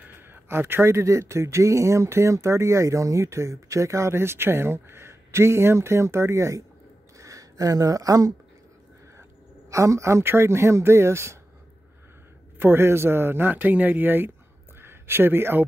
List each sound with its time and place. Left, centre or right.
0.3 s speech: right
7.2 s speech: right
9.7 s speech: right
12.5 s speech: right
14.8 s a sound: right